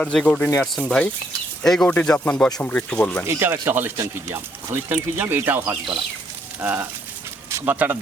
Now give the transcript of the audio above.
যে গরুটি নিয়ে আসছেন ভাই, এই গরুটির জাতমান বয়স সম্পর্কে একটু বলবেন। এটাও একটা হলস্টাইন ফ্রিজিয়ান, হলস্টাইন ফ্রিজিয়ান, এটাও হাঁসগলা। বাচ্চাটা।